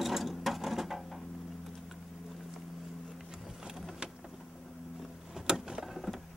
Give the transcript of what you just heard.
(no speech)